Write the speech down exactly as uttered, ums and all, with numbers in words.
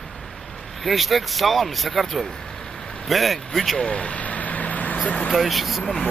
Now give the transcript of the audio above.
ჰეშტეგ სალამი საქართველო. ბენგ ბიჭო. ესე ქუთაისში სიმონ.